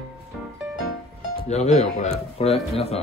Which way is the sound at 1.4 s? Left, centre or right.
Left.